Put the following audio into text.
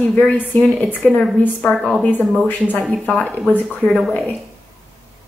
Very soon, it's going to respark all these emotions that you thought it was cleared away.